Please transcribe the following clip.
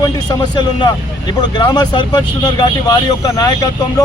ఎటువంటి సమస్యలున్నా ఇప్పుడు గ్రామ సర్పంచ్ ఉన్నారు కాబట్టి వారి యొక్క నాయకత్వంలో.